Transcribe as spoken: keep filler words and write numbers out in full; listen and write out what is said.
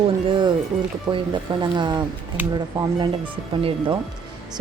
வந்து ஊருக்கு போயிருந்தப்போ நாங்கள் எங்களோட ஃபார்ம்லேண்டை விசிட் பண்ணியிருந்தோம். ஸோ.